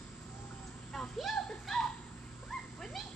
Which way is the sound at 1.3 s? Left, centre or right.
Centre.